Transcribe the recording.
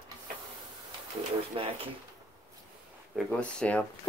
There's Mackie. There goes Sam.